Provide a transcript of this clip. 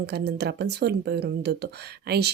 अंकानंतर आपण स्वल्पविराम देतो. 80.